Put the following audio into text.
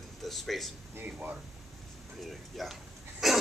The space. You need water. Yeah.